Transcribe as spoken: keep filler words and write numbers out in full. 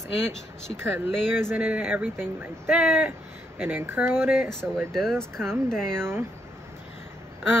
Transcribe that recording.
Inch. She cut layers in it and everything like that, and then curled it so it does come down. Um,